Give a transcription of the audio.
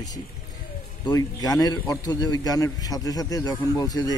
তো ওই গানের অর্থ যে ওই গানের সাথে সাথে যখন বলছে যে।